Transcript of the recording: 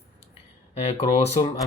ക്രോസും.